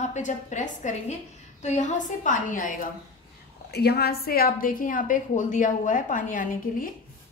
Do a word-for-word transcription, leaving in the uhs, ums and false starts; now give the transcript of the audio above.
पे जब प्रेस करेंगे तो यहाँ से पानी आएगा। यहाँ से आप देखें, यहाँ पे एक होल दिया हुआ है पानी आने के लिए।